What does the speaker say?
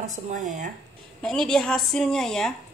Semuanya ya. Nah, ini dia hasilnya ya.